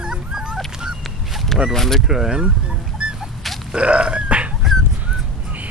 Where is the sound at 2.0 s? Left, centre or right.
Centre.